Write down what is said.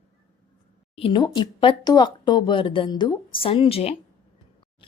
ಇನ್ನು 20 ಅಕ್ಟೋಬರ್ದಂದು ಸಂಜೆ.